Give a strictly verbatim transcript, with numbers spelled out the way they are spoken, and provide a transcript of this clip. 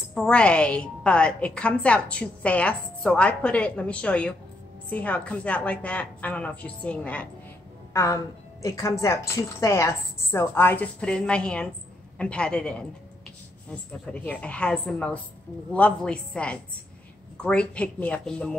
Spray, but it comes out too fast. So I put it, let me show you. See how it comes out like that? I don't know if you're seeing that. Um, it comes out too fast, so I just put it in my hands and pat it in. I'm just gonna put it here. It has the most lovely scent. Great pick-me-up in the morning.